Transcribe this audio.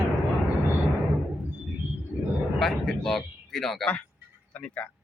ไปบอกพี่น้องครับ ไปตอนนี้กะ